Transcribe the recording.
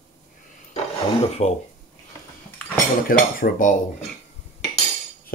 Wonderful. Have a look at that for a bowl.